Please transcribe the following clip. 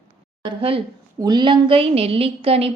அவர்கள் உள்ளங்கை நெல்லிக்கனி.